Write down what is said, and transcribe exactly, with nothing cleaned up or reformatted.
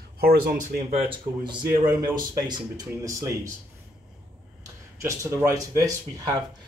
Horizontally and vertical with zero mil spacing between the sleeves. Just to the right of this, we have